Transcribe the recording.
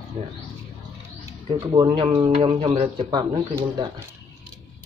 នេះគឺក្បួនខ្ញុំរឹតច្បាប់ហ្នឹងគឺខ្ញុំដាក់។